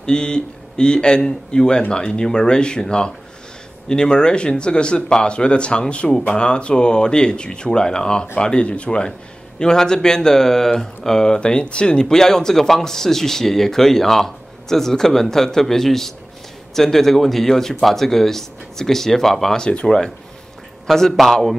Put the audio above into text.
E N U M 啊，enumeration 哈，enumeration 这个是把所谓的常数把它做列举出来了啊，把它列举出来。因为它这边的等于其实你不要用这个方式去写也可以啊，这只是课本特别去针对这个问题，又去把这个写法把它写出来。它是把我们。